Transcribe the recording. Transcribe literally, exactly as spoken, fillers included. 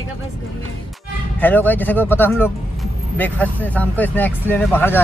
बस घूमने। Hello guys, जैसे कि पता हम लोग ब्रेकफास्ट से शाम को स्नैक्स लेने बाहर जा।